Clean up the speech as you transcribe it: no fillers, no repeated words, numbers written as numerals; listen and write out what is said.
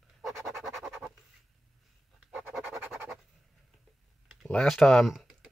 Last time